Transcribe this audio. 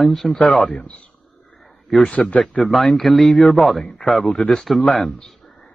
And clairaudience. Your subjective mind can leave your body, travel to distant lands.